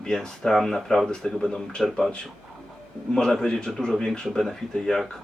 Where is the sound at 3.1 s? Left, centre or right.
Centre.